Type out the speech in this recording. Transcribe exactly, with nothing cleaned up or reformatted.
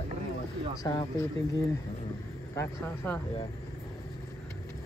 Sapi tinggi raksasa. Ya.